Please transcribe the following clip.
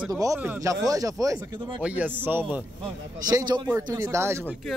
Do golpe? Já foi? Já foi? Olha só, mano. Cheio de oportunidade, mano.